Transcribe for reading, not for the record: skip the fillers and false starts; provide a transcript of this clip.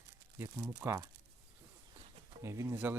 Як мука. Він не залишає.